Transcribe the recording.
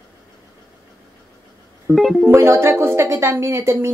Bueno, otra cosita que también he terminado.